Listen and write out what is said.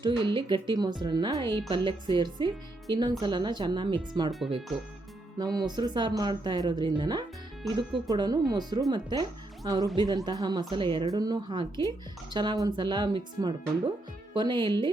ಇಲ್ಲಿ ಗಟ್ಟಿ ಮೊಸರನ್ನು ಈ ಪಲ್ಯಕ್ಕೆ ಸೇರಿಸಿ ಇನ್ನೊಂದು ಸಲನ ಚೆನ್ನಾಗಿ ಮಿಕ್ಸ್ ಮಾಡ್ಕೋಬೇಕು. ನಾವು ಮೊಸರು ಸಾರು ಮಾಡ್ತಾ ಇರೋದ್ರಿಂದನ ಇದಕ್ಕೂ ಕೂಡ ಮೊಸರು ಮತ್ತು ರುಬ್ಬಿದಂತಹ ಮಸಾಲೆ ಎರಡನ್ನೂ ಹಾಕಿ ಚೆನ್ನಾಗಿ ಒಂದು ಸಲ ಮಿಕ್ಸ್ ಮಾಡಿಕೊಂಡು ಕೊನೆಯಲ್ಲಿ.